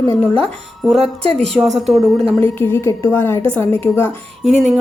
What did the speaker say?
എന്നുള്ള ഉറച്ച വിശ്വാസത്തോടുകൂടി നമ്മൾ ഈ കിഴി കെട്ടുവാനായിട്ട് ശ്രമിക്കുക. ഇനി നിങ്ങൾ